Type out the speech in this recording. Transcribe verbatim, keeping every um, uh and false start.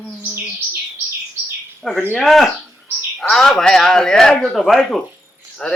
આ ઘડિયા. આ ભાઈ, આ લે. ક્યાં ગયો તો ભાઈ તું? અરે.